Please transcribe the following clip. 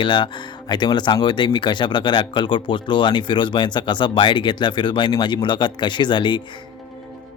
गेला. आणि ते मला सांगत होते मी कशा प्रकारे अक्कलकोट पोचलो आणि फिरोजभाईंचा कसा बाईट घेतला, फिरोजभाईंनी माझी मुलाखत कशी झाली.